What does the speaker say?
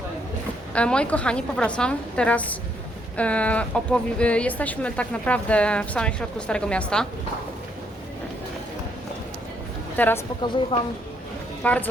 Moi kochani, powracam. Teraz jesteśmy tak naprawdę w samym środku Starego Miasta. Teraz pokazuję Wam bardzo